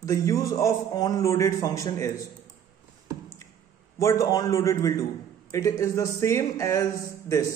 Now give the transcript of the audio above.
The use of onLoaded function is what the onLoaded will do. It is the same as this.